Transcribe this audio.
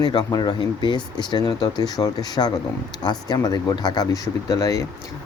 রহমান রহিম, base standard তরফ থেকে সকলকে স্বাগতম। আজকে আমরা দেখব ঢাকা বিশ্ববিদ্যালয়ে।